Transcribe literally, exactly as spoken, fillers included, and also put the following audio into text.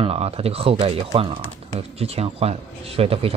了啊，它这个后盖也换了啊，它之前换摔得非常。